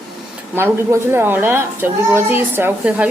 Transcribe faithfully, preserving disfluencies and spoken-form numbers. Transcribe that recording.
মা রুটি করেছিল, আমরা চপটি করেছি, চপ খেয়ে খাবি।